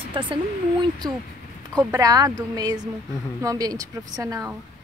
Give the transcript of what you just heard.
Está sendo muito cobrado mesmo no ambiente profissional.